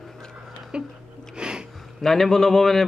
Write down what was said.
Nane bonobo mane.